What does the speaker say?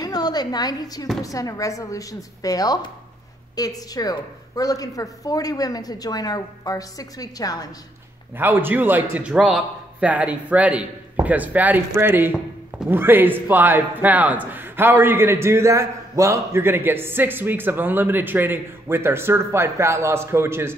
You know that 92% of resolutions fail? It's true. We're looking for 40 women to join our 6-week challenge. And how would you like to drop Fatty Freddy? Because Fatty Freddy weighs 5 pounds. How are you gonna do that? Well, you're gonna get 6 weeks of unlimited training with our certified fat loss coaches.